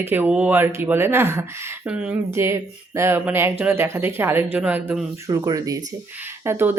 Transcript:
দেখে ও আর কি বলে না, যে মানে একজনের দেখা দেখে আরেকজনও একদম শুরু করে দিয়েছে। তো।